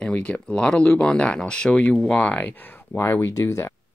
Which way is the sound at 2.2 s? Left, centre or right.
Left.